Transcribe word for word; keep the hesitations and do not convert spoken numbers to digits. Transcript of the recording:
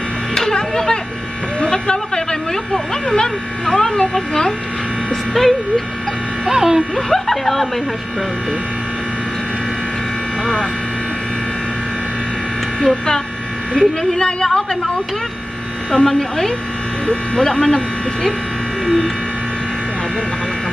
Kaya ano kay makatawa kay kay mo yuko. Ano man? Naulan mo ko na. Style. Oo. Te, oh, may hash brown te. Ah. Sure ka. Hinahinaya ako kay mausip. Sama ni oy. Wala man nag-isip. Grabe, naka.